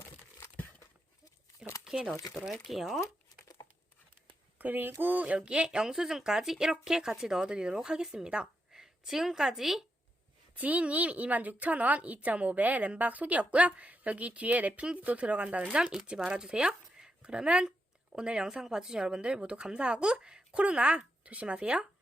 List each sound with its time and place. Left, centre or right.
2.3 s speech: centre
4.5 s a woman's voice: right
5.2 s speech: right
8.7 s a woman's voice: centre
10.6 s a woman's voice: right